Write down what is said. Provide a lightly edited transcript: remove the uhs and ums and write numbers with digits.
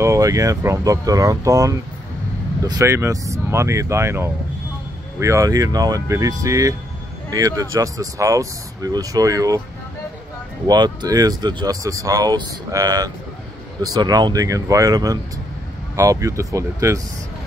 Hello again from Dr. Anton, the famous money dino. We are here now in Tbilisi, near the Justice House. We will show you what is the Justice House and the surrounding environment, how beautiful it is.